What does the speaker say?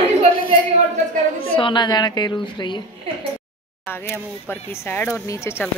सोना जाना कहीं रूस रही है। आगे हम ऊपर की साइड और नीचे चल रहे।